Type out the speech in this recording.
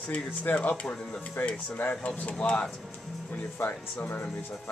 So you can stab upward in the face, and that helps a lot when you're fighting some enemies. I